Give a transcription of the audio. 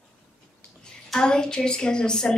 Elevate Church gives us some.